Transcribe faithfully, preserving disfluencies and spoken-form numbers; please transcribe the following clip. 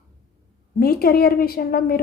మీ career విషయంలో మీరు.